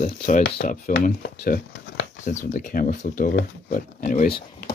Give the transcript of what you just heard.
So I stopped filming to since the camera flipped over. But anyways.